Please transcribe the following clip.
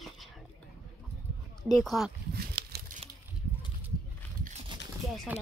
देखो आप कैसा।